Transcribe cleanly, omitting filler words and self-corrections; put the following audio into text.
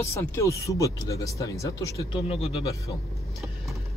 Sam teo u subotu da ga stavim, zato što je to mnogo dobar film.